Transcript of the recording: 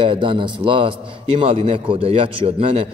Je danas vlast, ima li neko da je jači od mene?